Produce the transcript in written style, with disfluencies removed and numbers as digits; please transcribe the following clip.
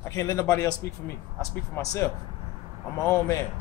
I can't let nobody else speak for me. I speak for myself. I'm my own man.